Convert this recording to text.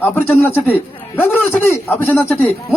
అభివృద్ధి చెందిన city. Bengaluru city అభివృద్ధి చెందిన సిటీ.